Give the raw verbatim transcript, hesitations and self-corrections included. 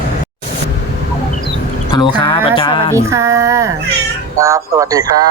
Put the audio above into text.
ฮัลโหลครับอาจารย์ สวัสดีค่ะ ครับ สวัสดีครับ